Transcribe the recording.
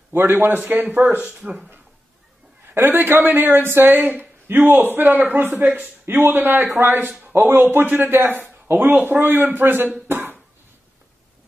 Where do you want to scan first? And if they come in here and say, you will spit on the crucifix, you will deny Christ, or we will put you to death, or we will throw you in prison.